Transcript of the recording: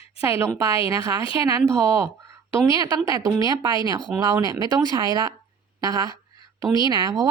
ใส่ลงไปนะคะ แค่นั้นพอ ตรงเนี้ยตั้งแต่ตรงเนี้ยไปเนี่ยของเราเนี่ยไม่ต้องใช้ละ นะคะ ตรงนี้นะเพราะ